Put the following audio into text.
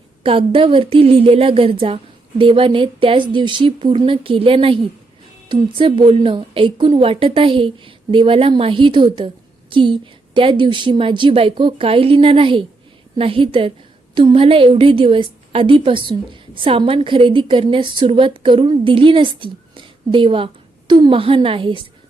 कागदावरती लिहिलेल्या गरजा देवाने त्याच दिवशी पूर्ण केल्या नाहीत. तुमचं बोलणं ऐकून वाटत आहे देवाला माहीत होतं की त्या दिवशी माझी बायको काय लिहिणार आहे, नाहीतर तुम्हाला एवढे दिवस आधीपासून सामान खरेदी करण्यास सुरुवात करून दिली नसती. देवा, तू महान आहेस.